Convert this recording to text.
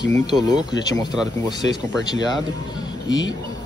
Muito louco, já tinha mostrado com vocês, compartilhado. E